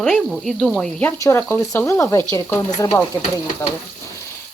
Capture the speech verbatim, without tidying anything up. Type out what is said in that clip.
Рибу і думаю, я вчора, коли солила ввечері, коли ми з рибалки приїхали,